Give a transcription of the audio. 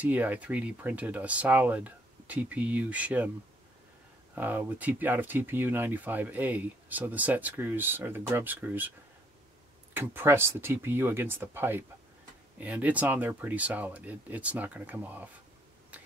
I 3D printed a solid TPU shim out of TPU 95A, so the set screws, or the grub screws, compress the TPU against the pipe, and it's on there pretty solid. It's not going to come off.